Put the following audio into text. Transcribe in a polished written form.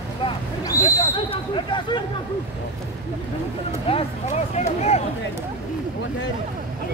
بس خلاص كده. هو تاني.